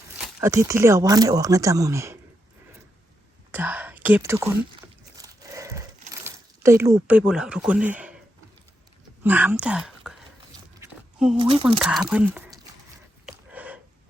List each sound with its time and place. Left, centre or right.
0.3 s speech: centre
3.5 s speech: centre
5.1 s a sound: centre
6.2 s speech: centre
9.2 s speech: centre
10.8 s a sound: centre
11.3 s speech: centre
11.8 s speech: centre
13.2 s a sound: centre